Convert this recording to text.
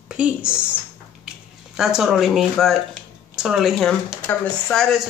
Peace. Not totally me, but totally him. I'm excited to